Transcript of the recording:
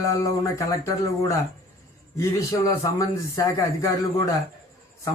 జిల్లాల్లో ఉన్న కలెక్టర్లు కూడా ఈ విషయంలో సంబంధిత శాఖ అధికారులు కూడా.